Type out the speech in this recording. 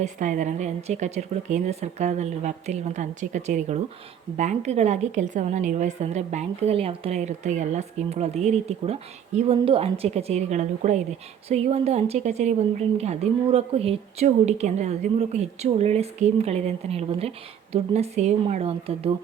ನಿರ್ವಹಿಸ್ತಾ ಇದ್ದಾರೆ. ಅಂದರೆ ಅಂಚೆ ಕಚೇರಿಗಳು ಕೇಂದ್ರ ಸರ್ಕಾರದಲ್ಲಿ ವ್ಯಾಪ್ತಿಯಲ್ಲಿರುವಂಥ ಅಂಚೆ ಕಚೇರಿಗಳು ಬ್ಯಾಂಕ್ಗಳಾಗಿ ಕೆಲಸವನ್ನು ನಿರ್ವಹಿಸ್ತಾ, ಅಂದರೆ ಬ್ಯಾಂಕ್ಗಳಲ್ಲಿ ಯಾವ ಥರ ಇರುತ್ತೆ ಎಲ್ಲ ಸ್ಕೀಮ್ಗಳು, ಅದೇ ರೀತಿ ಕೂಡ ಈ ಒಂದು ಅಂಚೆ ಕಚೇರಿಗಳಲ್ಲೂ ಕೂಡ ಇದೆ. ಸೊ ಈ ಒಂದು ಅಂಚೆ ಕಚೇರಿ ಬಂದ್ಬಿಟ್ಟು ನಿಮಗೆ 13ಕ್ಕೂ ಹೆಚ್ಚು ಹೂಡಿಕೆ, ಅಂದರೆ 13ಕ್ಕೂ ಹೆಚ್ಚು ಒಳ್ಳೊಳ್ಳೆ ಸ್ಕೀಮ್ಗಳಿದೆ ಅಂತಲೇ ಹೇಳ್ಬೋದು. ಅಂದರೆ ದುಡ್ಡನ್ನ ಸೇವ್ ಮಾಡುವಂಥದ್ದು.